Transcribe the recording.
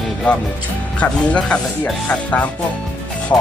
อีกรอบหนึ่งขัดมือก็ขัดละเอียดขัดตามพวกข